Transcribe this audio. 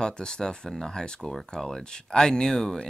Taught this stuff in high school or college. I knew